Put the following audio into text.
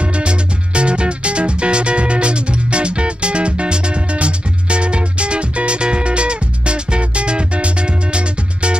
(no speech)